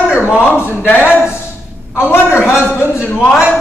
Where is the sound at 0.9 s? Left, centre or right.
Left.